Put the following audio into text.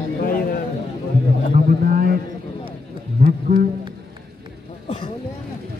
Number 9, Makku.